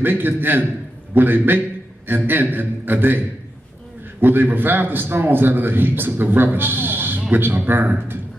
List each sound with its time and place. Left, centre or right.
0.0 s a man's voice: right